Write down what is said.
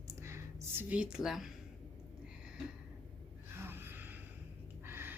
Світле.